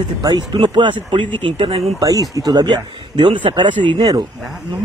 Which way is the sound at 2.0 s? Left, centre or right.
Right.